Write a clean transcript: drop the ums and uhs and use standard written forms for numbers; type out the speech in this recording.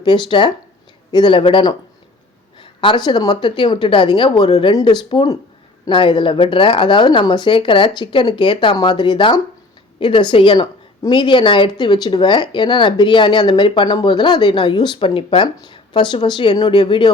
பேஸ்ட்டை இதில் விடணும். அரைச்சதை மொத்தத்தையும் விட்டுடாதீங்க. ஒரு 2 ஸ்பூன் நான் இதில் விடுறேன். அதாவது நம்ம சேர்க்குற சிக்கனுக்கு ஏற்ற மாதிரி தான் இதை செய்யணும். மீதியை நான் எடுத்து வச்சுடுவேன். ஏன்னா நான் பிரியாணி அந்த மாதிரி பண்ணும்போதெல்லாம் அதை நான் யூஸ் பண்ணிப்பேன். ஃபஸ்ட்டு என்னுடைய வீடியோ.